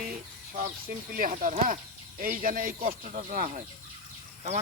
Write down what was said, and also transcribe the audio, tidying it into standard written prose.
সব সিম্পলি হাঁটার, হ্যাঁ, এই যেন এই কষ্টটা না হয়।